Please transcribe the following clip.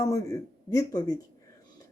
Відповідь.